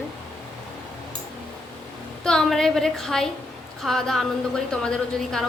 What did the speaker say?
তো আমরা এবারে খাই, খাওয়া দাওয়া আনন্দ করি। তোমাদেরও যদি কারো।